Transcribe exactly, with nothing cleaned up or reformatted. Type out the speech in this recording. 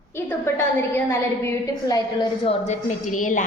ഈ ദുപ്പട്ട വന്നിരിക്കുന്നത് നല്ലൊരു ബ്യൂട്ടിഫുൾ ആയിട്ടുള്ള ഒരു ജോർജറ്റ് മെറ്റീരിയൽ.